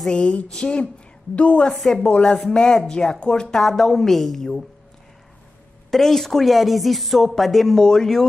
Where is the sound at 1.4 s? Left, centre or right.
Left.